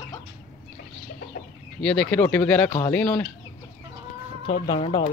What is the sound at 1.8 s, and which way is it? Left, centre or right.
Speech, centre.